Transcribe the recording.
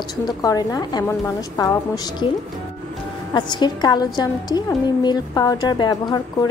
পছন্দ করে না এমন মানুষ পাওয়া মুশকিল। আজকের কালো জামটি আমি মিল্ক পাউডার ব্যবহার করে।